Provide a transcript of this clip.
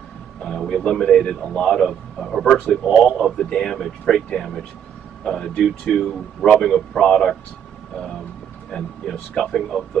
We eliminated a lot of, or virtually all of the damage, freight damage, due to rubbing of product and scuffing of the